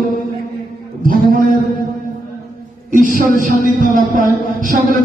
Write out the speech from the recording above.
ভগবানের ঈশ্বরের সান্নিধ্য লাভ পায় সকলে।